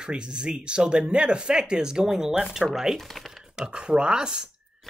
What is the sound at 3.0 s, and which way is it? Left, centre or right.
Speech, centre.